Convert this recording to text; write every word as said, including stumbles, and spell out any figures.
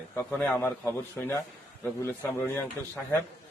তখনই আমার খবর শুই না রফিকুল ইসলাম রনি আঙ্কেল সাহেব।